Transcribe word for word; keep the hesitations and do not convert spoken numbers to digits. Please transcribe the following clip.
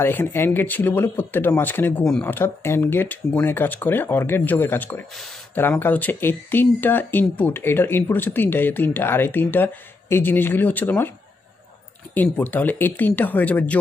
আর এখানে and get ছিল বলে প্রত্যেকটা মাঝখানে গুণ, অর্থাৎ অ্যান্ড গেট গুণের কাজ করে, অর গেট যোগের কাজ করে। তাহলে আমার কাজ হচ্ছে এই তিনটা ইনপুট, এটার ইনপুট হচ্ছে তিনটা, এই তিনটা, আর এই তিনটা এই জিনিসগুলি হচ্ছে তোমার ইনপুট। তাহলে এই তিনটা হয়ে যাবে যোগ।